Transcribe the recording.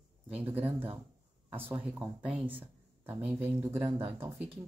Vem do grandão. A sua recompensa também vem do grandão. Então, fique em